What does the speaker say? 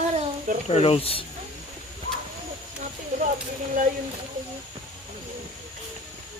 Turtles.